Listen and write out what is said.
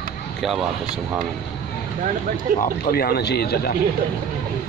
क्या बात है, सुभान अल्लाह। आपका भी आना चाहिए चाचा।